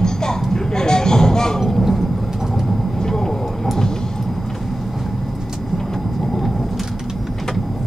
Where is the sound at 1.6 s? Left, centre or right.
Centre.